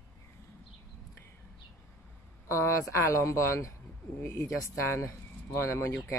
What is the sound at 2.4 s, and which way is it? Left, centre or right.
Speech, left.